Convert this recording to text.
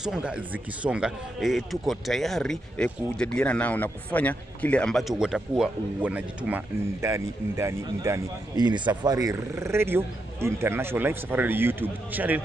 Songa zikisonga, tuko tayari kujadiliana nao na kufanya kile ambacho watakuwa wanajituma ndani ndani ndani. Hii ni Safari Radio International Live, Safari Radio YouTube channel.